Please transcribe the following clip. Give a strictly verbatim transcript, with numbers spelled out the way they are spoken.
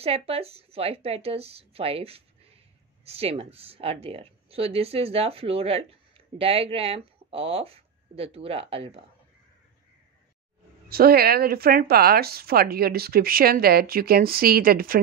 Sepals, five petals, five stamens are there. So this is the floral diagram of Datura alba. So here are the different parts for your description that you can see the different.